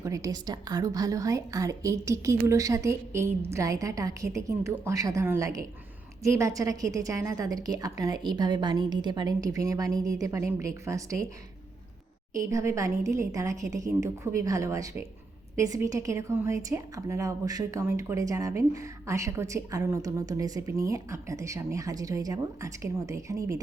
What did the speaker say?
করে টেস্টটা আরও ভালো হয়। আর এই টিক্কিগুলোর সাথে এই রায়তাটা খেতে কিন্তু অসাধারণ লাগে। যেই বাচ্চারা খেতে চায় না তাদেরকে আপনারা এইভাবে বানিয়ে দিতে পারেন, টিফিনে বানিয়ে দিতে পারেন, ব্রেকফাস্টে এইভাবে বানিয়ে দিলে তারা খেতে কিন্তু খুবই ভালোবাসবে। রেসিপিটা কীরকম হয়েছে আপনারা অবশ্যই কমেন্ট করে জানাবেন। আশা করছি আরও নতুন নতুন রেসিপি নিয়ে আপনাদের সামনে হাজির হয়ে যাব। আজকের মতো এখানেই বিদায়।